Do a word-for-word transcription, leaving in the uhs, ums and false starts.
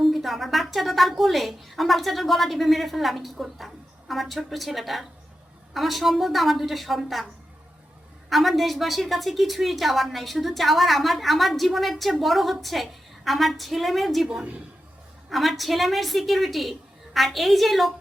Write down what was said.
আতঙ্কিত। আমার বাচ্চাটা তার কোলে, আমার বাচ্চাটার গলা টিপে মেরে ফেললে আমি কি করতাম? আমার ছোট্ট ছেলেটার, আমার সম্বল তো আমার দুইটা সন্তান। আমার দেশবাসীর কাছে কিছুই চাওয়ার নাই, শুধু চাওয়ার আমার আমার জীবনের চেয়ে বড় হচ্ছে আমার ছেলেমেয়ের জীবন, আমার ছেলেমেয়ের সিকিউরিটি। আর এই যে লোক।